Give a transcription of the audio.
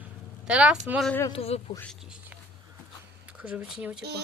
Teraz możesz ją tu wypuścić. Tylko żeby ci nie uciekła.